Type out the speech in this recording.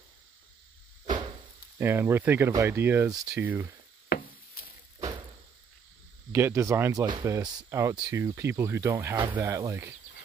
And we're thinking of ideas to get designs like this out to people who don't have that like